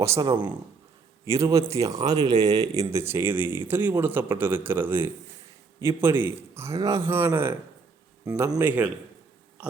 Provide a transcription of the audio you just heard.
வசனம் 26இலே இந்த செய்தி தெளிவுபடுத்தப்பட்டிருக்கிறது. இப்படி அழகான நன்மைகள்.